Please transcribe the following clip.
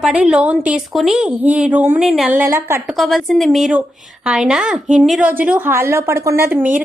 పడి లోన్ తీసుకుని ఈ రూమ్ని నెల నెల కట్టుకోవాల్సింది మీరు. ఆయన ఇన్ని రోజులు హాల్లో పడుకున్నది మీరు.